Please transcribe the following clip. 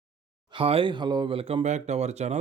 Hi, hello, welcome back to our channel.